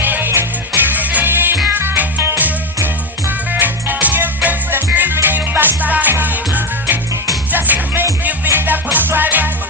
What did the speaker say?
Your friends them giving you bad vibes just to make you feel that prescribed.